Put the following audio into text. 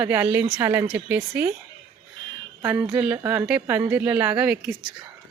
అది అల్లించాలని చెప్పేసి పందిర్లు అంటే పందిర్లలాగా.